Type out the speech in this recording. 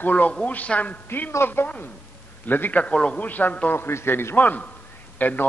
Κακολογούσαν την οδόν, δηλαδή κακολογούσαν τον χριστιανισμό. Ενώ